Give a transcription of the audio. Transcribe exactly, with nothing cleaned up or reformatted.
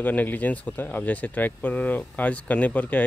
अगर नेग्लिजेंस होता है, अब जैसे ट्रैक पर कार्य करने पर क्या है।